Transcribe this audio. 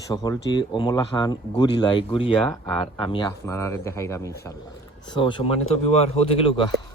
সকলটি অমলা খান গুড়িলাই গুড়িয়া আর আমি আপনারা দেখাইলাম ইনশাল্লাহ। সো সম্মানিত ভিউয়ার, হো দেখিল।